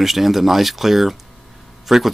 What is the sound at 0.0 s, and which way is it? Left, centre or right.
Speech, centre.